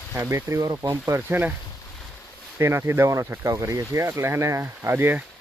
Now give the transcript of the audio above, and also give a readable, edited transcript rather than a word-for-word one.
આ બેટરીવાળો પંપર છે ને, તેનાથી દવાનો છંટકાવ કરીએ છીએ. એટલે એને આજે.